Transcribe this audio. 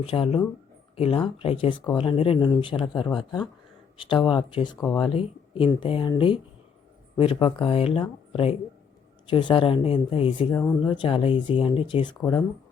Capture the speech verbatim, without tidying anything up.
నిమిషాలు ఇలా ఫ్రై చేసుకోవాలండి. రెండు నిమిషాల తర్వాత స్టవ్ ఆఫ్ చేసుకోవాలి. ఇంతే అండి మిరపకాయల ఫ్రై. చూసారా అండి ఎంత ఈజీగా ఉందో? చాలా ఈజీ అండి చేసుకోవడం.